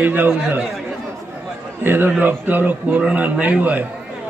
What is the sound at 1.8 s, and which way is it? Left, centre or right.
A man's voice, right.